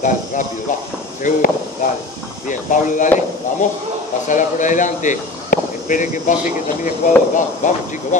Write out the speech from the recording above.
Dale, rápido, va. Segundo, dale. Bien, Pablo, dale, vamos. Pasala por adelante. Espere que pase, que también es jugador. Vamos, vamos, chicos, vamos.